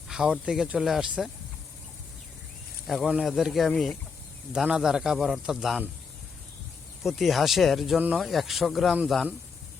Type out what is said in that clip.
হাওর থেকে চলে আসছে। এখন এদেরকে আমি দানাদার খাবার অর্থাৎ ধান, প্রতি হাঁসের জন্য 100 গ্রাম ধান।